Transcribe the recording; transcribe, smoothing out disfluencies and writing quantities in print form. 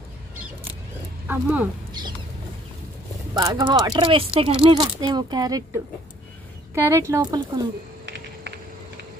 అమ్మో బాగా వాటర్ వేస్తే కానీ రాదేమో క్యారెట్. క్యారెట్ లోపలికి ఉంది.